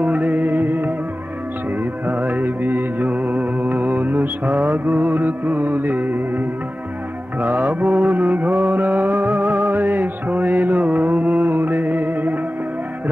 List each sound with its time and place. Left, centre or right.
0.0 s music: right
2.0 s music: right
7.4 s mantra: right